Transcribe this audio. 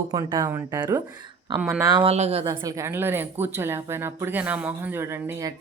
ఊకుంటా ఉంటారు. అమ్మ నా వల్ల కాదు అసలు ఎండలో నేను కూర్చోలేకపోయాను. అప్పటికే నా మొహం చూడండి.